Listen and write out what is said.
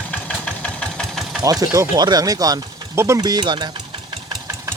อ๋อฉีดตัวหัวเหลืองนี่ก่อนบับเบิ้ลบีก่อนนะครับ